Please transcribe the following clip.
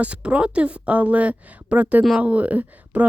Спротив, але проти.